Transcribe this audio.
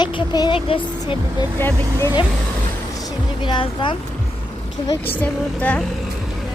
Köpeği de gösterebilirim. Şimdi birazdan. Köpek işte burada.